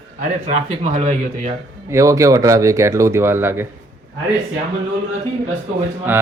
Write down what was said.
અરે, ટ્રાફિકમાં હલવાઈ ગયો તો યાર. એવો કેવો ટ્રાફિક, એટલું બધી વાર લાગે? અરે, શ્યામલ ઓલું નથી રસ્તો વચમાં.